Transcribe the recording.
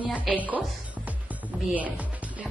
Ecos. Bien.